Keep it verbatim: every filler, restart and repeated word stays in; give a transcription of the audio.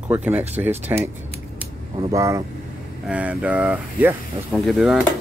Quick connects to his tank on the bottom. And uh, yeah, that's gonna get it done.